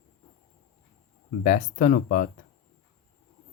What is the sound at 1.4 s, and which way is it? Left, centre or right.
Speech, left.